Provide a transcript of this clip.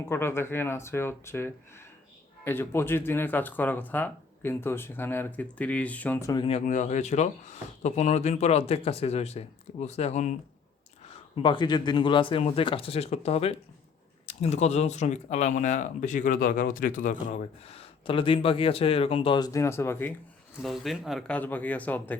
অঙ্কটা দেখেন আছে হচ্ছে এই যে 25 দিনে কাজ করার কথা, কিন্তু সেখানে আর কি 30 জন শ্রমিক নিয়োগ দেওয়া হয়েছিল। তো 15 দিন পরে অর্ধেক কাজ শেষ হয়েছে, বুঝতে এখন বাকি যে দিনগুলো আছে এর মধ্যে কাজটা শেষ করতে হবে, কিন্তু কতজন শ্রমিক মানে বেশি করে দরকার, অতিরিক্ত দরকার হবে। তাহলে দিন বাকি আছে এরকম 10 দিন আছে বাকি, 10 দিন, আর কাজ বাকি আছে অর্ধেক।